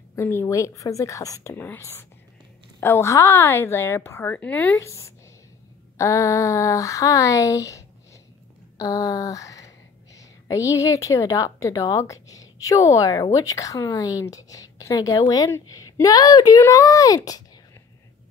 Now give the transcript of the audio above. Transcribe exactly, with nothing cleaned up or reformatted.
Let me wait for the customers. Oh, hi there, partners. Uh, hi. Uh, are you here to adopt a dog? Sure. Which kind? Can I go in? No, do not!